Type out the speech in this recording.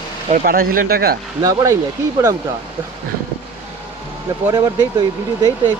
পরে পাঠাইছিলেন টাকা? না, পড়াই না, কি পড়ামটা না। পরে আবার দেই তো, এই ভিডিও দেই তো।